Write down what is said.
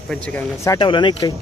पंचगंगा. साठवलं नाही का काही?